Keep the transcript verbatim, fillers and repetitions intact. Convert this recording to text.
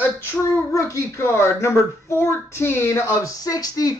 A true rookie card, numbered fourteen of sixty.